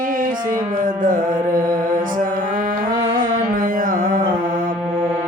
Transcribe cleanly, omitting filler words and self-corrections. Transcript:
શિવ દર્શન આપો.